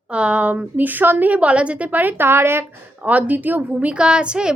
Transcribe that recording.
নিঃসন্দেহে বলা যেতে পারে তার এক অদ্বিতীয় ভূমিকা আছে।